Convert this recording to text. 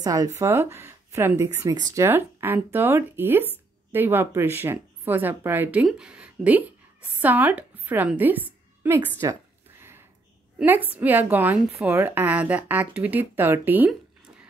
Sulfur from this mixture, and third is the evaporation for separating the salt from this mixture. Next, we are going for the activity 13.